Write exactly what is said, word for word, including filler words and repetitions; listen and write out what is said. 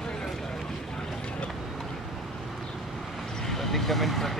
Praticamentament.